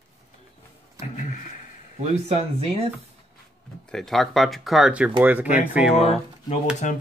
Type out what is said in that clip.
Blue Sun Zenith. Okay, talk about your cards here, boys. I can't see them all. Noble Temple.